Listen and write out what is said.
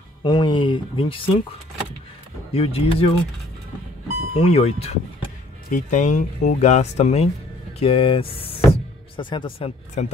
1,25 e o diesel 1,8. E tem o gás também, que é 60 centavos.